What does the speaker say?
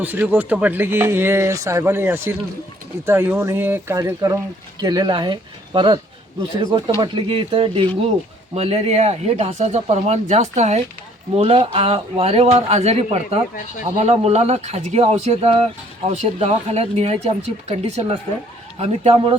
दुसरी गोष्ट म्हटली की हे साहेबांनी यासीन इथं येऊन हे कार्यक्रम केलेला आहे. परत दुसरी गोष्ट म्हटली की इथं डेंग्यू, मलेरिया हे डासाचं प्रमाण जास्त आहे. मुलं वारेवार आजारी पडतात. आम्हाला मुलांना खाजगी औषध दवाखान्यात न्यायची आमची कंडिशन नसते. आम्ही त्यामुळं.